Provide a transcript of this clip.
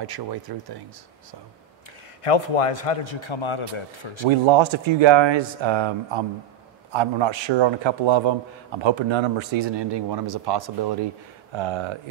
Your way through things. So, health-wise, how did you come out of that first? We lost a few guys. I'm not sure on a couple of them. I'm hoping none of them are season-ending. One of them is a possibility.